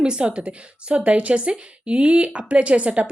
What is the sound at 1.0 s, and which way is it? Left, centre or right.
A woman's voice, right.